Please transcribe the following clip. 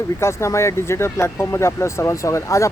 विकासनामा या डिजिटल प्लॅटफॉर्ममध्ये आपलं सर्वांचं स्वागत. आज.